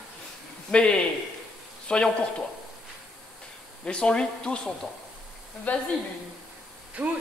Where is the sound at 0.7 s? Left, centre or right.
Centre.